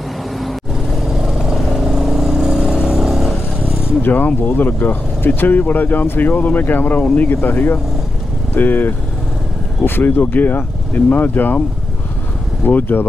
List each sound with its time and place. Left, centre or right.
1.0 s vehicle: centre
4.0 s speech: left
12.6 s speech: left